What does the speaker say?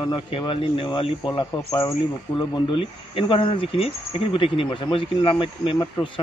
শেৱালি, নেৱালি, পলাশ, পাৰলি, বকুল, বন্দলি, এনেকুৱা ধৰণৰ যিখিনি, সেইখিনি গোটেইখিনি মৰিছে। মই যিখিনি নাম এইমাত্ৰ।